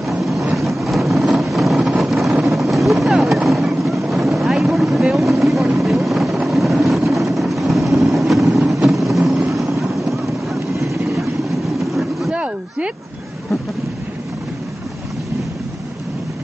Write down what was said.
Goed zo. Ja, hier worden ze wild. Hier worden ze wild. Zo, zit.